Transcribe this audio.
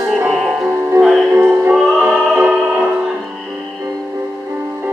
갈구하니.